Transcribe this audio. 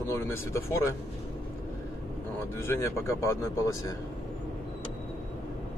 Установлены светофоры. Вот, движение пока по одной полосе.